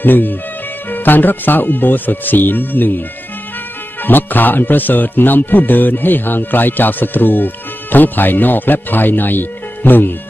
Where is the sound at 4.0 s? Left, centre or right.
Left.